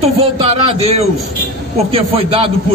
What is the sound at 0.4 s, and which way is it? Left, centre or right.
A man's voice, right.